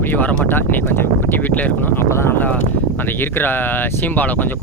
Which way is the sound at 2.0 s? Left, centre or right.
Left.